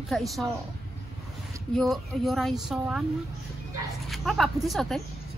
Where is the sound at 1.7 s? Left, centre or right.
Centre.